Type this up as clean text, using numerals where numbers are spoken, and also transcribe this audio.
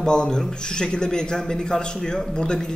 Bağlanıyorum. Şu şekilde bir ekran beni karşılıyor. Burada bir